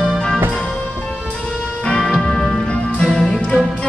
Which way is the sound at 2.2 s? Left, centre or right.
Centre.